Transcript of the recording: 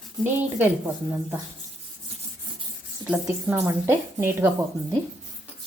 నీట్గా వెళ్ళిపోతుంది అంతా. ఇట్లా తిక్కినామంటే నీట్గా పోతుంది.